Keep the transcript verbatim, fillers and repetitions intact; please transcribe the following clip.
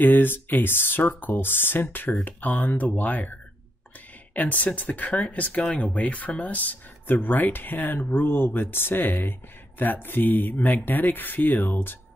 is a circle centered on the wire. And since the current is going away from us, the right-hand rule would say that the magnetic field